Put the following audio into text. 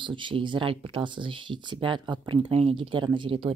Случае Израиль пытался защитить себя от проникновения Гитлера на территорию.